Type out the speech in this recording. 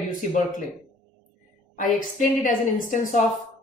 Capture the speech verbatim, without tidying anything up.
U C Berkeley. I explained it as an instance of